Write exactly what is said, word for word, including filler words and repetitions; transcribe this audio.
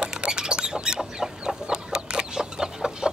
(no speech)